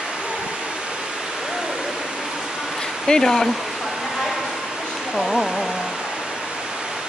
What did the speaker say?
Hey, dog. Oh.